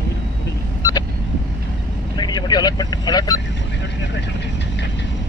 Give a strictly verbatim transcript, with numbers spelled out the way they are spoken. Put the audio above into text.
Allotment allotment.